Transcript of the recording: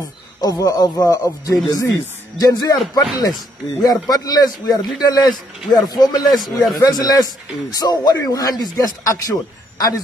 of Gen Z. Gen Z are partyless. We are partyless, we are leaderless, we are formless, we are faceless. So what we want is just action. And it's